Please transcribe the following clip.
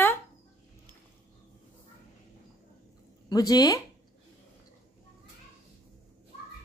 బుజ్జి.